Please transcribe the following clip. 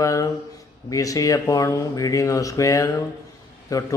BC upon બીડીનો square. તો.